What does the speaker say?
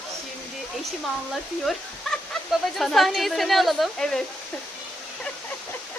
Şimdi eşim anlatıyor. Babacığım, sahneyi seni alalım. Evet.